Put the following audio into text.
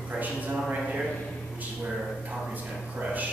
Compression zone right there, which is where concrete's going to crush.